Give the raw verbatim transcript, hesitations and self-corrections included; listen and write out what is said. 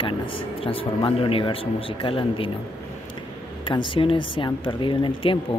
Transformando el universo musical andino. Canciones se han perdido en el tiempo.